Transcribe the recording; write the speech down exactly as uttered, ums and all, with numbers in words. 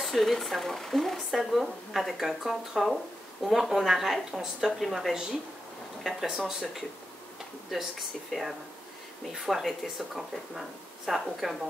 S'assurer de savoir où ça va avec un contrôle. Au moins, on arrête, on stoppe l'hémorragie, puis après ça, on s'occupe de ce qui s'est fait avant. Mais il faut arrêter ça complètement. Ça n'a aucun bon.